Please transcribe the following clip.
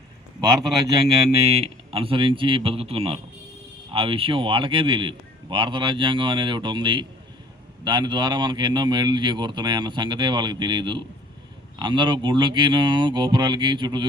భారత రాజ్యాంగాన్ని అనుసరించి బతుకుతున్నారు. ఆ విషయం వాళ్ళకే తెలియదు. భారత రాజ్యాంగం అనేది ఒకటి ఉంది, దాని ద్వారా మనకు ఎన్నో మేలులు చేకూరుతున్నాయి అన్న సంగతే వాళ్ళకి తెలియదు. అందరూ గుళ్ళకి గోపురాలకి చుట్టూ.